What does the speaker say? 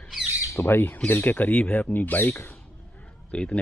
तो भाई दिल के करीब है अपनी बाइक, तो इतने।